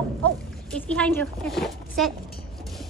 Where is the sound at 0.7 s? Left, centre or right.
Centre.